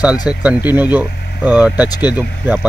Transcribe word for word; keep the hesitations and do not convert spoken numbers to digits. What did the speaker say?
साल से कंटिन्यू जो टच के जो व्यापारी।